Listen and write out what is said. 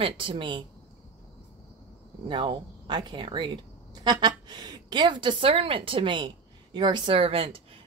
To me. No, I can't read. Give discernment to me, your servant,